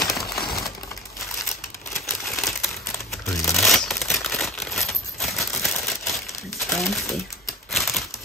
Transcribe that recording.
Please. It's fancy.